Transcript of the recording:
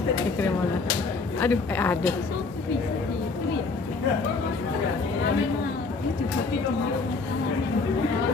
Cremola. Aduh, aduh. Ini juga video.